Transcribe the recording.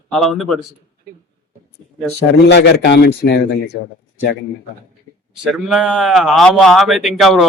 అలా ఉంది పరిస్థితి. షర్మిలా గారి కామెంట్స్ ఏ విధంగా చూడాలి జగన్ మీద? షర్మిల ఆమె అయితే ఇంకా.